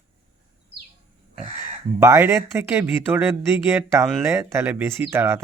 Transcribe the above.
বাইরের থেকে ভিতরের দিকে টানলে তাহলে বেশি তাড়াতাড়ি।